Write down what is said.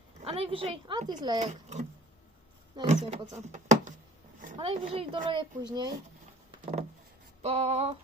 A najwyżej... A, to jest lejek. No nic nie po co. A najwyżej doleję później. Bo...